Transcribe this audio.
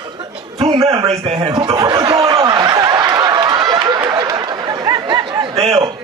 Two men raised their hand. What the fuck is going on? Dale.